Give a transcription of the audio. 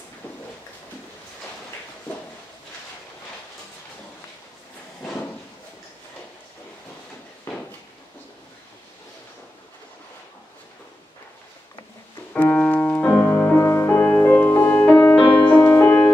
(no speech)